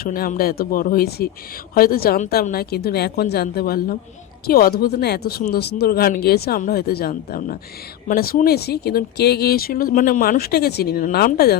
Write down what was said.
শুনে আমরা এত বড় হয়েছি, হয়তো জানতাম না, কিন্তু এখন জানতে পারলাম। কি অদ্ভুত না, এত সুন্দর সুন্দর গান গেয়েছে, আমরা হয়তো জানতাম না, মানে শুনেছি কিন্তু কে গেয়েছিল মানে মানুষটাকে চিনি না, নামটা।